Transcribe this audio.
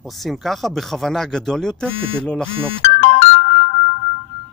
עושים ככה, בכוונה גדול יותר, כדי לא לחנוק את הענף.